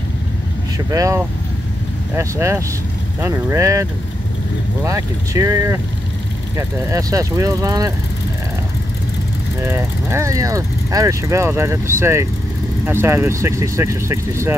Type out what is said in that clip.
Chevelle SS, done in red, black interior. Got the SS wheels on it. Yeah. Well, you know, out of Chevelles, I'd have to say, outside of 66 or 67.